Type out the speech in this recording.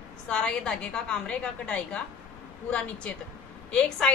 सारा ये धागे का काम रहेगा, कढ़ाई का पूरा नीचे तक। एक साइड।